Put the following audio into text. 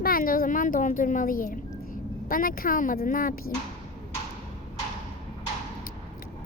Ben de o zaman dondurmalı yerim. Bana kalmadı, ne yapayım?